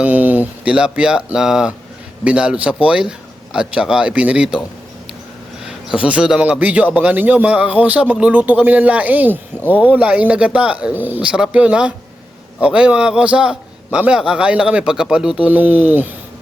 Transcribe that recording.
Ng tilapia na binalot sa foil at saka ipinirito. Sa susunod na mga video, abangan ninyo mga kakosa, magluluto kami ng laing. Oo, laing na gata. Masarap yun ha. Okay mga kakosa, mamaya kakain na kami pagkapaluto nung